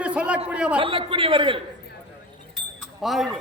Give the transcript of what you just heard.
சொல்லக்கூடியவர்கள். வாழ்வு.